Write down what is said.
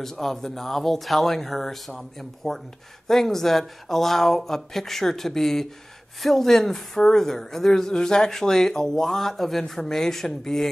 Of the novel, telling her some important things that allow a picture to be filled in further. And there's actually a lot of information being